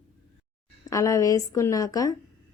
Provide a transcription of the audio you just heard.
అలా వేసుకున్నాక.